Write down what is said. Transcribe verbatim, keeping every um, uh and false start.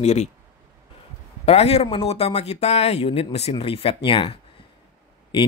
Sendiri. Terakhir, menu utama kita, unit mesin rivetnya.